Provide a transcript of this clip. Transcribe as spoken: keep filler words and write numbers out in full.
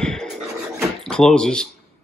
Closes.